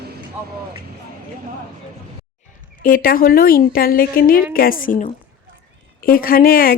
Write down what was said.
এটা হলো ইন্টারলেকেনের ক্যাসিনো। এখানে।